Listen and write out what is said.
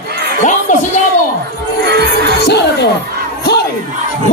Damas y Gabo, Senator Harry.